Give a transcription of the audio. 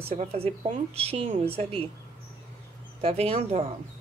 Você vai fazer pontinhos ali. Tá vendo, ó?